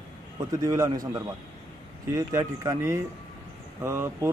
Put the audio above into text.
पथदिवे लावण्यासंदर्भात की त्या ठिकाणी.